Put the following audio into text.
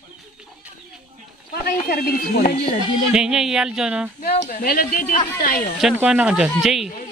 Kuha kayong serving spoon. Yan, yan, Aljo, no? Melody, dito tayo. Diyan, kuha na ka dyan. Jay.